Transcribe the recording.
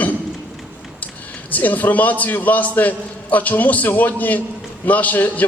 З інформацією, власне, а чому сьогодні наше